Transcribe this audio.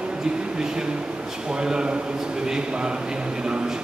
Die üblichen Spoiler und bewegbaren aerodynamischen.